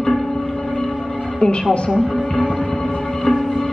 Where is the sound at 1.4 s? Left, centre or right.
Left.